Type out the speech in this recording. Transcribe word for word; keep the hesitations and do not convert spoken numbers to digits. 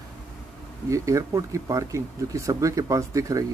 ये एयरपोर्ट की पार्किंग जो कि सबवे के पास दिख रही है।